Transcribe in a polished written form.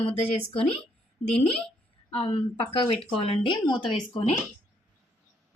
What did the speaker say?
ముద్ద చేసుకొని దీన్ని పక్కకు పెట్టుకోవాలండి, మూత వేసుకొని.